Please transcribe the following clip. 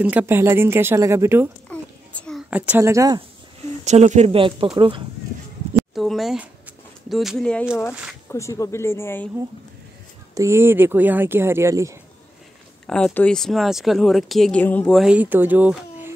इनका पहला दिन कैसा लगा बिटू? अच्छा लगा। चलो फिर बैग पकड़ो। तो मैं दूध भी ले आई और खुशी को भी लेने आई हूँ। तो ये देखो यहाँ की हरियाली। तो इसमें आजकल हो रखी है गेहूँ बुआई। तो जो